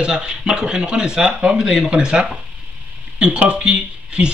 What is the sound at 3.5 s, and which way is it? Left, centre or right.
Speech, right.